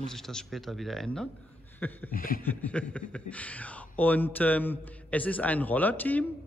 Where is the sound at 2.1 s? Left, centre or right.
Left.